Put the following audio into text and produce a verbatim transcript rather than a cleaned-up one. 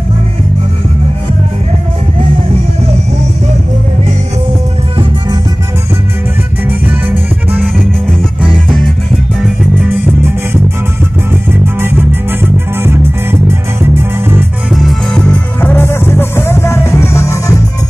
Agradecido con el.